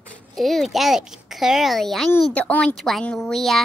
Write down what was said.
Ooh, that looks curly. I need the orange one, Leah.